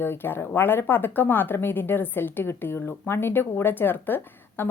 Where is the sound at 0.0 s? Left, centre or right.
Left.